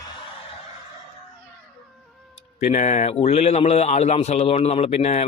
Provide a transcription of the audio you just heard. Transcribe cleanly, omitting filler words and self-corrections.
പിന്നെ ഉള്ളിൽ നമ്മൾ ആൾ താമസമുള്ളതുകൊണ്ട് നമ്മൾ പിന്നെ